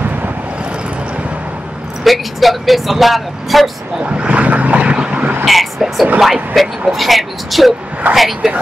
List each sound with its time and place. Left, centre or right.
2.0 s speech: centre
4.0 s vehicle: right
5.4 s speech: centre